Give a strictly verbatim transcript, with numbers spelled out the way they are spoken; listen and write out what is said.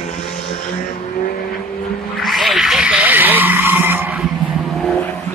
Oh, he's not there, eh?